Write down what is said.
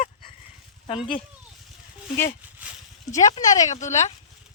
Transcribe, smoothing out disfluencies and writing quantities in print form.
आणि घे घे, झेपणार आहे का तुला?